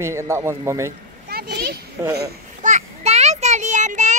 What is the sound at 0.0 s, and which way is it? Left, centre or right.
Speech, centre.